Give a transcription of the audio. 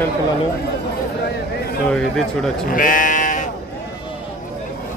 పిల్లలు. సో ఇది చూడొచ్చు మీరు.